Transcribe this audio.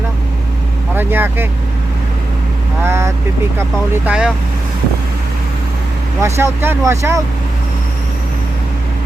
Paranaque. At pipick up pa ulit tayo. Wash out yan, wash out.